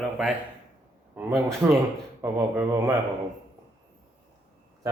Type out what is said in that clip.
ลงไป เบิ่งมันยัง พอบอกไปบอกมา ผม